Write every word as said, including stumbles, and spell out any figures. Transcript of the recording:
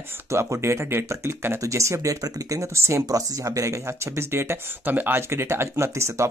तो आपको डेट है, डेट पर क्लिक करना है। तो जैसे आप डेट पर क्लिक करेंगे तो सेम प्रोसेस यहाँ पे रहेगा। यहाँ छब्बीस डेट है तो हमें आज का डेट है, आज उनतीस है, तो आप।